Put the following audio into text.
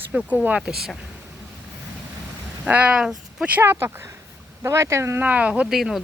Спілкуватися. Початок. Давайте на годину.